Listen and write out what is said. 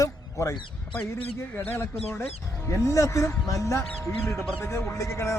കുറയും. അപ്പൊ ഈ രീതിക്ക് ഇടയിളക്കുന്നതോടെ എല്ലാത്തിനും നല്ല ഈൽഡ് കിട്ടും. പ്രത്യേകിച്ച് ഉള്ളിക്കൊക്കെ.